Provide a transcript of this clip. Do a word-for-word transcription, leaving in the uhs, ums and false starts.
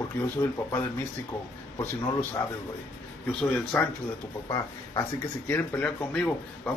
Porque yo soy el papá del Místico, por si no lo sabes, güey. Yo soy el Sancho de tu papá. Así que si quieren pelear conmigo, vamos.